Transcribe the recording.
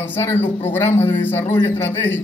Avanzar en los programas de desarrollo estratégico.